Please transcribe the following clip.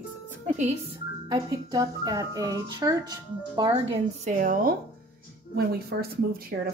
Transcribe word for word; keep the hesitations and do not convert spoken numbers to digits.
Piece I picked up at a church bargain sale when we first moved here to